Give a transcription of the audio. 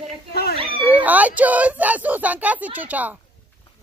Ay, chucha, Susan, casi chucha.